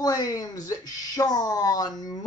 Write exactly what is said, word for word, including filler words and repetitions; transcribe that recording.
Flames, Sean.